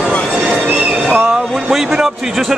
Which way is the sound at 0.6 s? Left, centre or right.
Right.